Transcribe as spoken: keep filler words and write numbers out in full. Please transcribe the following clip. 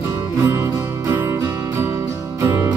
(no speech)